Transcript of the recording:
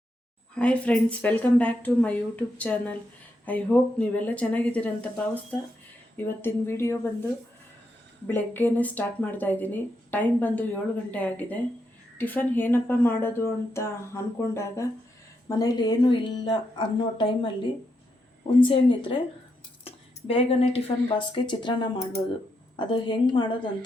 Hi friends, welcome back to my YouTube channel. I hope ನೀವೆಲ್ಲ ಚೆನ್ನಾಗಿದ್ದೀರಂತ ಭಾವಿಸ್ತಾ ಇವತ್ತಿನ video ಬಂದು ಬೆಳಗ್ಗೆನೇ ಸ್ಟಾರ್ಟ್ ಮಾಡ್ತಾಯಿದ್ದೀನಿ. ಟೈಮ್ ಬಂದು 7 ಗಂಟೆ ಆಗಿದೆ. ಟಿಫನ್ ಏನಪ್ಪ ಮಾಡೋದು ಅಂತ ಅಂದ್ಕೊಂಡಾಗ ಮನೇಲಿ ಏನೂ ಇಲ್ಲ ಅನ್ನೋ ಟೈಮಲ್ಲಿ ಹುಣಸೆಹಣ್ಣಿದ್ರೆ ಬೇಗನೆ ಟಿಫನ್ ಬಾಕ್ಸ್ಗೆ ಚಿತ್ರಾನ್ನ ಮಾಡ್ಬೋದು. ಅದು ಹೆಂಗೆ ಮಾಡೋದಂತ.